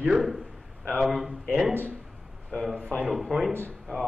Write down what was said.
Here. And final point.